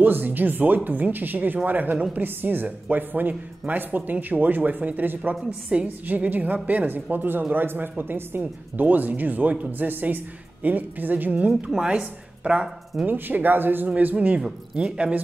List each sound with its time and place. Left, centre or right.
0.0 s a woman's voice: right
11.7 s a woman's voice: centre
13.0 s a woman's voice: right
13.8 s a woman's voice: right
14.4 s speech: centre